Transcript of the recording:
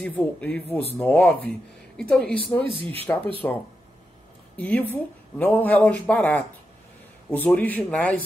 Ivos 9. Então isso não existe, tá, pessoal? Ivo não é um relógio barato. Os originais.